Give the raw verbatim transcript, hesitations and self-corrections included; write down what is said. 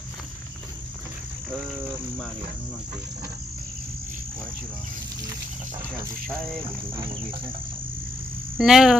Ờ mà thì nó nói thì quá chỉ là tại sao cái sai cũng được đi đi. Nè.